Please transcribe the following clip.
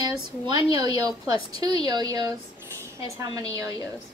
Is 1 yo-yo plus 2 yo-yos is how many yo-yos?